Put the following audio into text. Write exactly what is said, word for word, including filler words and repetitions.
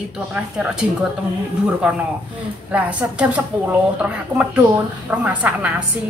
Itu apa, cerok jenggot teng dhuwur kono. Lah, jam sepuluh terus aku medun, terus masak nasi.